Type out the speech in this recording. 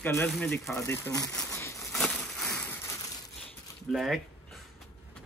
Colours में दिखा देता हूँ, ब्लैक।